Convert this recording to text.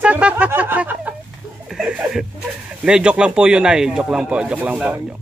Hindi, joke lang po yun ay. Joke lang po, joke lang po. Joke.